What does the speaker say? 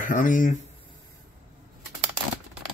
I mean,